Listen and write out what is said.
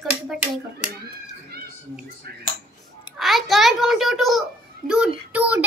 करती, बट नहीं करती। I can't want you to do two.